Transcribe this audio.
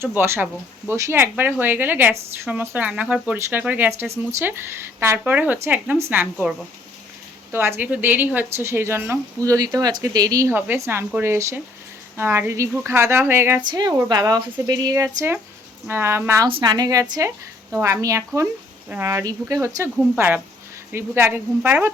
বসাবো, বসিয়ে একবারে হয়ে গেলে গ্যাস সমস্ত রান্নাঘর পরিষ্কার করে গ্যাস ট্যাস মুছে তারপরে হচ্ছে একদম স্নান করব। তো আজকে একটু দেরি হচ্ছে, সেই জন্য পুজো দিতেও আজকে দেরি হবে স্নান করে এসে। আর রিভুর খাওয়া দাওয়া হয়ে গেছে, ওর বাবা অফিসে বেরিয়ে গেছে, মাও স্নানে গেছে। তো আমি এখন রিভুকে হচ্ছে ঘুম পাড়াবো, রিভুকে আগে ঘুম পাড়াবো।